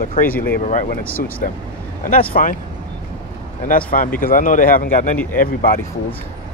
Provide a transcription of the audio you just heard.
The crazy labor, right, when it suits them. And that's fine. And that's fine because I know they haven't gotten everybody fooled.